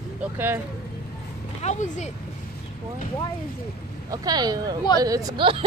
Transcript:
Okay. How is it? What? Why is it? Okay, What? It's good.